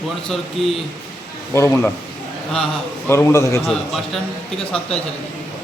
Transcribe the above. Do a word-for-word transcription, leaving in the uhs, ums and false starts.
ভুবনেশ্বর কি? বড়মুন্ডা। হ্যাঁ হ্যাঁ। বড়মুন্ডা থেকে ছেড়েছে। হ্যাঁ, বাস স্ট্যান্ড থেকে সাতটায় ছেড়েছে।